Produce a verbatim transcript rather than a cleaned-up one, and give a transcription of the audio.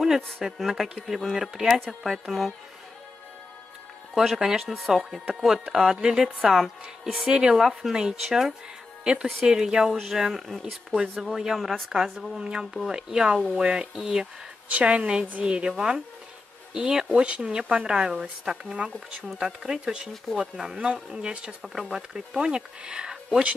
Улице, на каких-либо мероприятиях, поэтому кожа, конечно, сохнет. Так вот, для лица из серии Love Nature. Эту серию я уже использовала, я вам рассказывала. У меня было и алоэ, и чайное дерево. И очень мне понравилось. Так, не могу почему-то открыть, очень плотно. Но я сейчас попробую открыть тоник. Очень